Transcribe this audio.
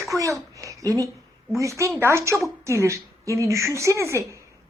Koyalım. Yani bu yüzden daha çabuk gelir. Yani düşünsenize.